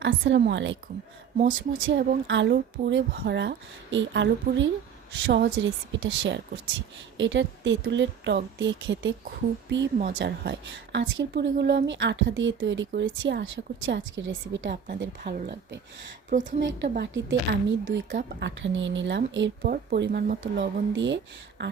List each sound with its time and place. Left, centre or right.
0.0 s speech: right
1.4 s speech: right
1.9 s speech: right
16.6 s speech: right
19.6 s speech: right